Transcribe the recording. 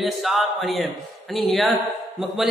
निळेसार पाणी आहे आणि निळ्या मखमली.